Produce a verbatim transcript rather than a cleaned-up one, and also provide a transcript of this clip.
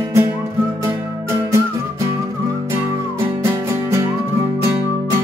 (no speech)